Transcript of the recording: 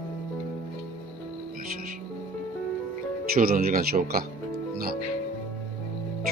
よしよし。チュールの時間しようか。な。